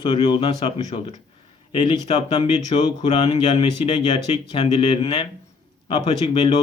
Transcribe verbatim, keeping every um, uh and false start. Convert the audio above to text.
Doğru yoldan sapmış olur. Ehli kitaptan birçoğu Kur'an'ın gelmesiyle gerçek kendilerine apaçık belli.